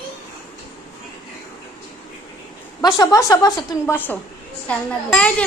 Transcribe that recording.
বসো বসো বসো, তুমি বসো, খেলনা দিয়ে। এই যে।